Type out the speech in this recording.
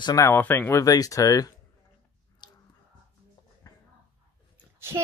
So now I think with these two.